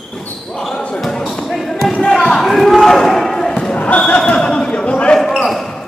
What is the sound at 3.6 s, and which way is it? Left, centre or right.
Basketball bounce, left.